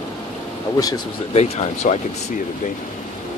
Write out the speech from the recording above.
I wish this was at daytime so I could see it at daytime.